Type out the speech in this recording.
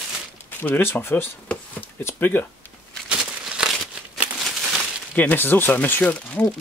We'll do this one first. It's bigger. Again, this is also a mystery. Oh,